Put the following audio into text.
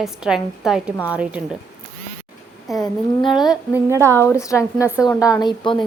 സ്ട്രെങ്ത്തായിട്ട് മാറിയിട്ടുണ്ട്. നിങ്ങൾ നിങ്ങളുടെ ആ ഒരു സ്ട്രെങ്ത്നെസ് കൊണ്ടാണ് ഇപ്പോൾ.